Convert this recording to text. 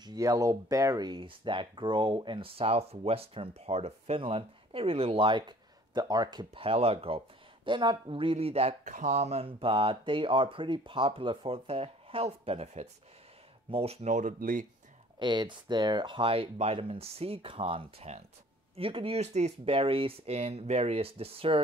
Yellow berries that grow in southwestern part of Finland. They really like the archipelago. They're not really that common, but they are pretty popular for their health benefits. Most notably, it's their high vitamin C content. You could use these berries in various desserts.